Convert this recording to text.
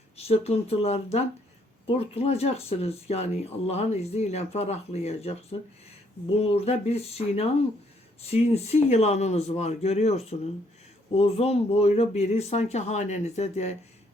Sıkıntılardan kurtulacaksınız. Yani Allah'ın izniyle ferahlayacaksın. Burada bir sinsi yılanınız var, görüyorsunuz. Uzun boylu biri sanki hanenize de.